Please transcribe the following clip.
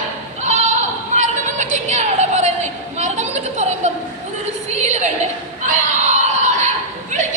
ആ, മരണമെന്നൊക്കെ ഇങ്ങനെയാണോ പറയുന്നേ? മരണമെന്നൊക്കെ പറയുമ്പം ഒരു ഫീല് വേണ്ടേ? അയാളാണ്.